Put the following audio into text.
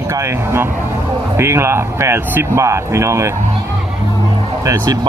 ไก่เนาะ ปิ้งละ 80 บาทพี่น้องเอ้ย 80 บ